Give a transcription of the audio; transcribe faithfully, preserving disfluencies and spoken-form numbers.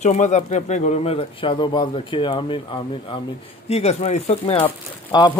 चौमत अपने अपने घरों में शादोबाद रखे, आमीन आमीन आमीन। जी कस्टमर, इस वक्त मैं आप आप।